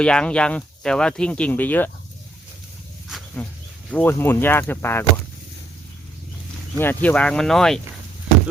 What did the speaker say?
ยังแต่ว่าทิ้งกิ่งไปเยอะ โอ้ยหมุนยากจะปลาก็ เนี่ยที่วางมันน้อย